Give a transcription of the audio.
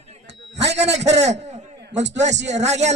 हाय का नाही खरं? मग तू अशी राग यायला.